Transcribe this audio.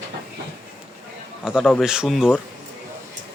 হাতাটাও বেশ সুন্দর।